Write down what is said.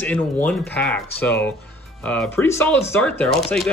In one pack. So pretty solid start there. I'll take that.